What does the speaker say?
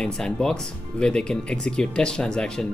Sandbox, where they can execute test transactions.